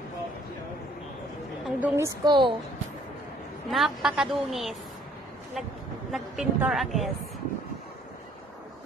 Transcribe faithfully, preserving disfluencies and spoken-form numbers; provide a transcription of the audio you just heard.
Ang dungis ko. Napakadungis. Nag, nagpintor akes.